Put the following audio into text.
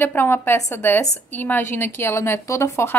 Olha para uma peça dessa e imagina que ela não é toda forrada.